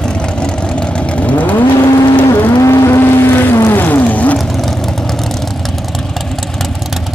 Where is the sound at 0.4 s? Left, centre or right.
Centre.